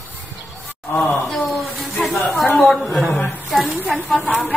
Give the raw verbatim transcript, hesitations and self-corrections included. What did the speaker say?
อ๋อ อยู่อยู่ชั้น ชั้นบน ชั้นชั้นปสาม.